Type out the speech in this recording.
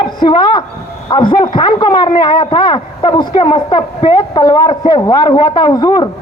सिवा अफजल खान को मारने आया था, तब उसके मस्तक पे तलवार से वार हुआ था हुजूर।